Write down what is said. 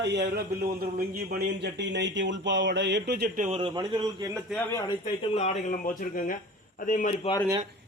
5000 ரூபா பில்லு வந்துடும். லுங்கி, பனியன், சட்டி, நைட்டி, உள்பாவாடை, A to Z ஒரு மனிதர்களுக்கு என்ன தேவையோ அனைத்து ஐட்டங்களும் ஆடைகள் நம்ம வச்சுருக்கோங்க. அதே மாதிரி பாருங்கள்.